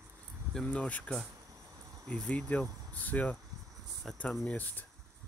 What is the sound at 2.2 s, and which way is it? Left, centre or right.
Speech, centre.